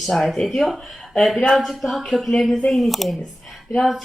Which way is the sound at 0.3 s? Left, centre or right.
Centre.